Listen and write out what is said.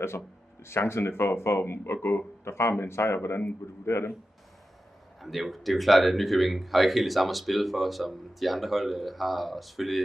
Altså chancerne for at gå derfra med en sejr, hvordan vil du vurdere dem? Jamen, det er jo klart, at Nykøbing har ikke helt det samme at spille for, som de andre hold har, og selvfølgelig.